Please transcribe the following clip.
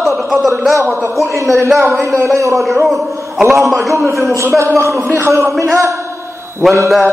بقدر الله وتقول إنا لله وإنا إليه راجعون، اللهم أجرني في مصيبتي واخلف لي خيرا منها، ولا؟